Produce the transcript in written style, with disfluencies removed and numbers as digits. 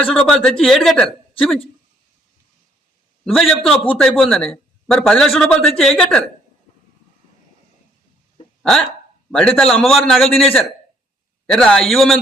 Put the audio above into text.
లక్షల రూపాయలు తెచ్చి ఏడు కట్టారు చూపించు. నువ్వే చెప్తున్నావు పూర్తి అయిపోయిందని. మరి 10 లక్షల రూపాయలు తెచ్చి ఏం కట్టారు? మళ్ళీ తల్లి అమ్మవారి నగలు తినేశారు. ఎర్రా ఈవో.